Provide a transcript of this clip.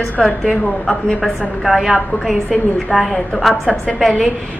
करते हो अपने पसंद का या आपको कहीं से मिलता है तो आप सबसे पहले